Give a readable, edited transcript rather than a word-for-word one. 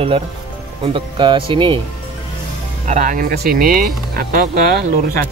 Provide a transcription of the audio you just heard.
Lur, untuk ke sini, arah angin ke sini atau ke lurus.